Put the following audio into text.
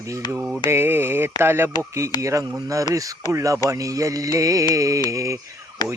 ഇതിലൂടെ തലപൊക്കി ഇറങ്ങുന്ന റിസ്ക്കുള്ള പണിയല്ലേ.